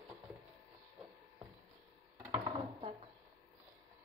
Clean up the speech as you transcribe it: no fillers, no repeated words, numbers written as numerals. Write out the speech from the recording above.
Вот так.